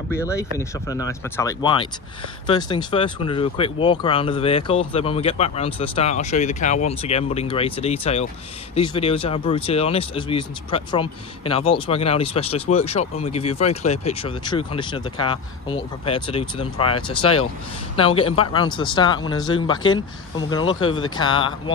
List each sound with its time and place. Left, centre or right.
0.1 s speech: centre